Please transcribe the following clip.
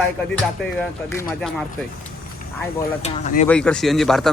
काय कधी जातोय, कधी मजा मारतोय, काय बोलायचं. आणि बाई इकडे सीएनजी भरता.